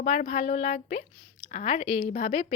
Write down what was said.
সবার ভালো লাগবে। আর এইভাবে।